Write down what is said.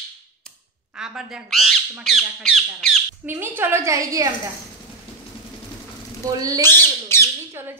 আবার দেখো, তোমাকে দেখাচ্ছি, দাঁড়াও। মিমি চলো যাই গিয়ে আমরা, বললেই হলো। মিমি চলো।